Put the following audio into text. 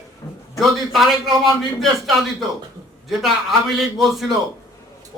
যদি তারেক রহমান নির্দেশ না দিত, যেটা আওয়ামী লীগ বলছিল।